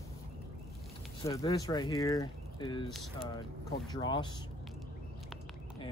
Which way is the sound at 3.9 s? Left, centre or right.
Centre.